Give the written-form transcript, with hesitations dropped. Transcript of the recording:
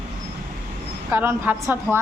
কাৰণ ভাত চাত হোৱা।